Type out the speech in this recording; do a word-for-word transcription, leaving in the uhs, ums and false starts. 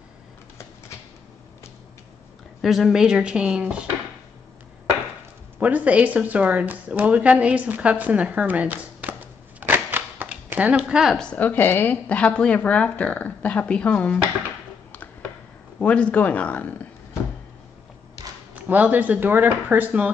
There's a major change. What is the Ace of Swords? Well, we've got an Ace of Cups and the Hermit. Ten of Cups. Okay. The happily ever after. The happy home. What is going on? Well, there's a door to personal